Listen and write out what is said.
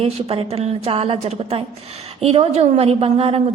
విదేశీ పర్యటనలు చాలా జరుగుతాయి. ఈరోజు మరి బంగారం.